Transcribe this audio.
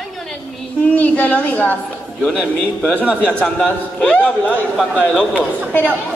Ni que lo digas. John Smith, pero eso no hacía chandas. ¿Pero qué habláis, panda de locos? Pero...